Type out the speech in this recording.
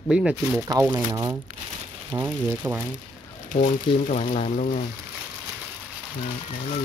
Biến ra chim bồ câu này nọ. Đó, về các bạn mua con chim các bạn làm luôn nha. Để nó.